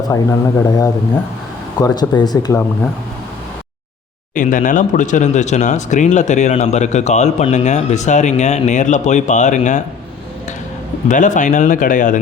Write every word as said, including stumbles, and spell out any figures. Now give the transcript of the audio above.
ஃபைனல்னு கிடையாதுங்க, குறைச்சி பேசிக்கலாமுங்க. இந்த நிலம் பிடிச்சிருந்துச்சுன்னா ஸ்க்ரீனில் தெரிகிற நம்பருக்கு கால் பண்ணுங்கள், விசாரிங்க, நேரில் போய் பாருங்கள். விலை ஃபைனல்னு கிடையாதுங்க.